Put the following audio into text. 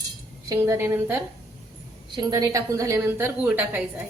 शेंगदाणे टाकून झाल्यानंतर गूळ टाकायचा आहे.